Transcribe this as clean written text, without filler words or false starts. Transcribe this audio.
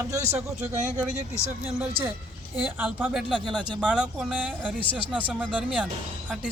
આપ જોઈ શકો છો કે અહીંયા આગળ જે ટી શર્ટની અંદર છે એ આલ્ફાબેટ લખેલા છે. બાળકોને રિસેસના સમય દરમિયાન આ ટી